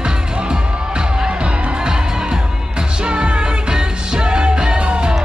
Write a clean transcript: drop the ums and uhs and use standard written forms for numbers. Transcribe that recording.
Shake it, shake it.